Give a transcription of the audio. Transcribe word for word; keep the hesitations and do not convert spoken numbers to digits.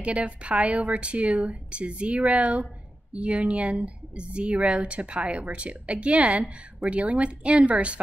Negative pi over two to zero, union zero to pi over two. Again, we're dealing with inverse